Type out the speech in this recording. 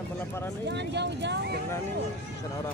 Pelaparan ini. Jangan jauh-jauh. Karena ini karena orang.